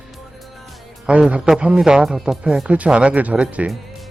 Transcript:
아유, 답답합니다. 답답해. 클치 안 하길 잘했지.